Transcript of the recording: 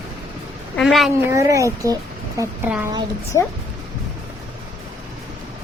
നമ്മൾ 500 രൂപയ്ക്ക് പെട്രോൾ അടിച്ചു.